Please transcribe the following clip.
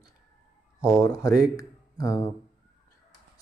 और हर एक।